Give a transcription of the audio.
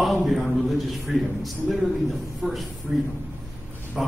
Founded on religious freedom. It's literally the first freedom.